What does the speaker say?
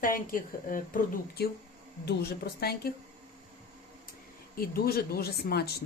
Простеньких продуктів, дуже простеньких і дуже-дуже смачно.